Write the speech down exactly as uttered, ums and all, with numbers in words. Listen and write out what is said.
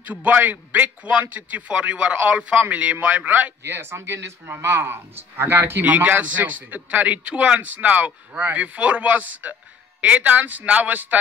To buy big quantity for your all family, am I right? Yes, I'm getting this for my mom's. I gotta keep my You got six, mom's healthy. thirty-two ounce now. Right. Before was uh, eight ounce, now it's.